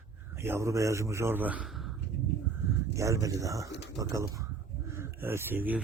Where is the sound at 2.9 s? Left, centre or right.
Centre.